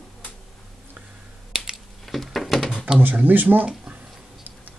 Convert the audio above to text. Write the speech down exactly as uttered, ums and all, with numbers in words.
Cortamos el mismo.